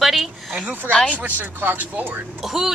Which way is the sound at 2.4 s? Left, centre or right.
Centre.